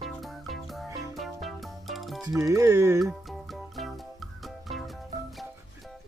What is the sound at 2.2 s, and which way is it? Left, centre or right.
Speech, centre.